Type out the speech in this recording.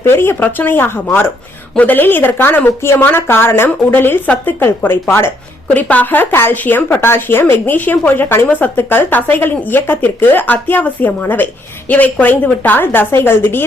பெரிய பிரச்சனையாக மாறும். முதலில் இதற்கான முக்கியமான காரணம் உடலில் சத்துக்கள் குறைபாடு. குறிப்பாக calcium, potassium, magnesium போன்ற கனிம சத்துக்கள் தசைகளின் இயக்கத்திற்கு அத்தியாவசியமானவை. இவை குறைந்துவிட்டால் தசைகள் திடீர்